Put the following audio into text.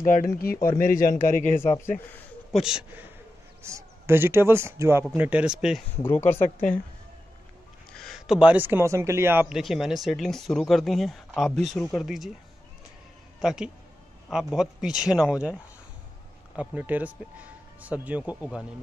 Garden की और मेरी जानकारी के हिसाब से कुछ वेजिटेबल्स जो आप अपने टेरेस पे ग्रो कर सकते हैं। तो बारिश के मौसम के लिए आप देखिए, मैंने सीडलिंग्स शुरू कर दी हैं, आप भी शुरू कर दीजिए ताकि आप बहुत पीछे ना हो जाएं अपने टेरेस पे सब्जियों को उगाने में।